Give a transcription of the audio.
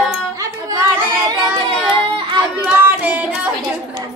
Happy birthday to you. Happy birthday to you.